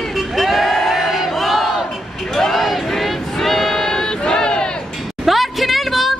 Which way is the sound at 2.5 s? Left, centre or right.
Centre.